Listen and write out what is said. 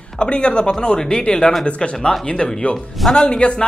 அப்படிங்கறத பத்தின ஒரு டீடைல்டான டிஸ்கஷன் தான் இந்த வீடியோ. ஆனால் நீங்க.